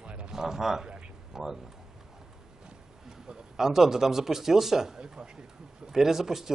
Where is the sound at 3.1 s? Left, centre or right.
Centre.